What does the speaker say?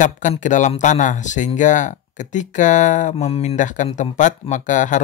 Tancapkan ke dalam tanah, sehingga ketika memindahkan tempat maka harus.